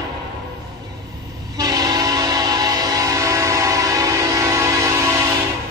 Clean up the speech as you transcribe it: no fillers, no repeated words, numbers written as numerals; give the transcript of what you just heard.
(no speech)